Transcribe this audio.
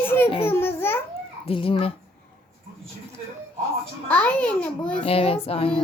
Kırmızı. Dilini. Aynı bu. Evet, aynen.